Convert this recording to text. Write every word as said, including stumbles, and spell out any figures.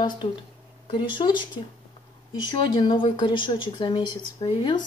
Растут корешочки. Еще один новый корешочек за месяц появился.